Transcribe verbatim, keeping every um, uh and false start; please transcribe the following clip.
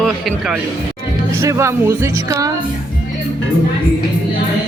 Хінкалю. Жива музичка.